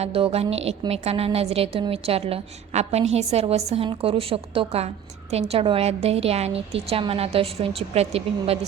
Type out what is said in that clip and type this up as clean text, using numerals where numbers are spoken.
दोघांनी एकमेकांना नजरेतून विचारलं, "आपण हे सर्व सहन करू शकतो का?" त्यांच्या डोळ्यांत धैर्य आणि तिच्या मनात अश्रूंची प्रतिबिंब.